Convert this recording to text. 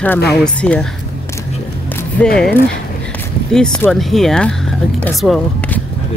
Time I was here. Then this one here as well.